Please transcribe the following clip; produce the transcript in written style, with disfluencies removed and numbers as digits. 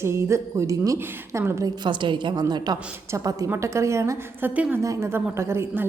ചെയ്ത് ഒരുങ്ങി നമ്മൾ ബ്രേക്ക്ഫാസ്റ്റ് കഴിക്കാൻ വന്നു കേട്ടോ. ചപ്പാത്തി മുട്ടക്കറിയാണ്. സത്യം പറഞ്ഞാൽ ഇന്നത്തെ മുട്ടക്കറി നല്ല